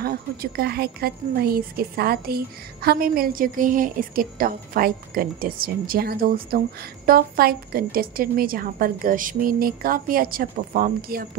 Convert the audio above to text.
हो चुका है ख़त्म। वहीं इसके साथ ही हमें मिल चुके हैं इसके टॉप 5 कंटेस्टेंट। जी हाँ दोस्तों, टॉप 5 कंटेस्टेंट में जहां पर गश्मीर ने काफ़ी अच्छा परफॉर्म किया।